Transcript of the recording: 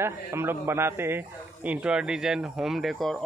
हम लोग बनाते हैं interior design, home decor.